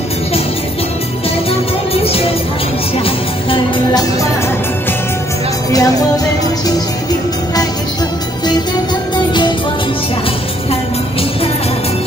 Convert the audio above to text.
在那海边斜阳下，很浪漫。让我们轻轻地拍个手，醉在淡淡月光下，看一看。